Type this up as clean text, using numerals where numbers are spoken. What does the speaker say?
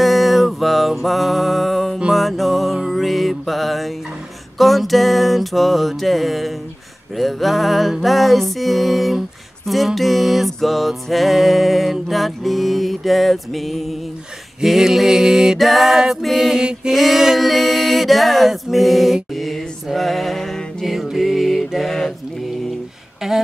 Mama no repine, content whatever I see, still 'tis God's hand that leadeth me. He leadeth me, He leadeth me. His hand, He leadeth me.